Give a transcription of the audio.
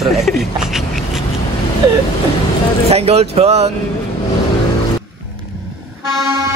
Senggol dong.